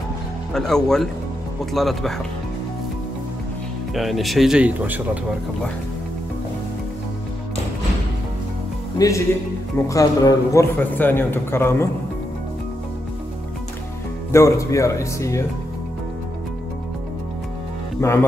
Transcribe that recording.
الأول وإطلالة بحر، يعني شيء جيد ما شاء الله تبارك الله. نجي مقابل الغرفة الثانية وأنتم بكرامة، دورة مياه رئيسية مع.